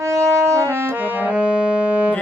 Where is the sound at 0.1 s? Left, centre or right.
Right.